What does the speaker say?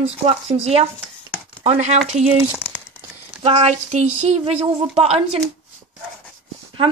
Instructions here on how to use, like, do you see there's all the buttons and